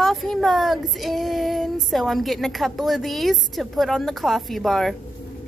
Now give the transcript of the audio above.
Coffee mugs in, so I'm getting a couple of these to put on the coffee bar.